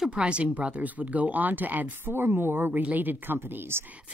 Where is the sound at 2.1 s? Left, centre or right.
Right.